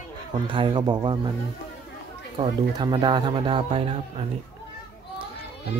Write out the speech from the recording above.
คนไทยก็บอกว่ามัน ก็ดูธรรมดาธรรมดาไปนะครับ อันนี้